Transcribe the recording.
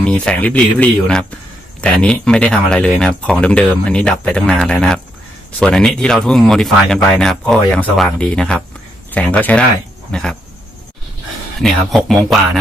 มีแสงริบหรี่ริบหรี่อยู่นะครับ แต่อันนี้ไม่ได้ทำอะไรเลยนะครับ ของเดิมๆ อันนี้ดับไปตั้งนานแล้วนะครับ ส่วนอันนี้ที่เราเพิ่ง modify กันไปนะครับ ก็ยังสว่างดีนะครับ แสงก็ใช้ได้นะครับ เนี่ยครับ6 โมงกว่านะ